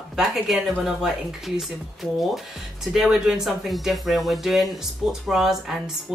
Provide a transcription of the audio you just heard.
Back again with another inclusive haul. Today we're doing something different. We're doing sports bras and sports